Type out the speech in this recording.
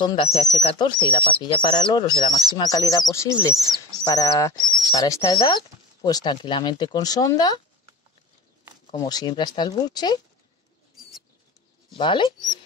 Sonda CH14 y la papilla para loros de la máxima calidad posible para esta edad, pues tranquilamente con sonda, como siempre hasta el buche, ¿vale?